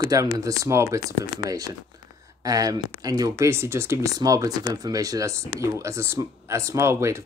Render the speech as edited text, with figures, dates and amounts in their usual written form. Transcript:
Down into small bits of information. And you'll basically just give me small bits of information as a small way to